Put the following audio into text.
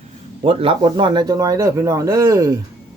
อดหลับอดนอนนะจังหน่อยเด้อพี่น้องเด้อ